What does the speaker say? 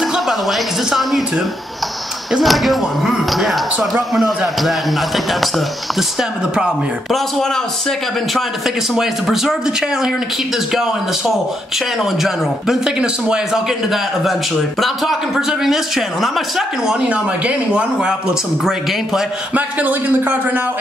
The clip, by the way, because it's on YouTube. Isn't that a good one? Yeah. So I broke my nose after that, and I think that's the stem of the problem here. But also, when I was sick, I've been trying to think of some ways to preserve the channel here and to keep this going, this whole channel in general. Been thinking of some ways. I'll get into that eventually. But I'm talking preserving this channel, not my second one, you know, my gaming one, where I upload some great gameplay. I'm actually going to link in the cards right now.